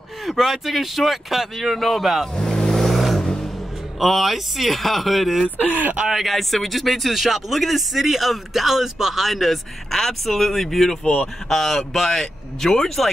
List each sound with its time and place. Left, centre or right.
0.2 s a man's voice: centre
2.3 s vehicle: centre
4.0 s a man's voice: centre
5.6 s speech: right
6.0 s a man's voice: centre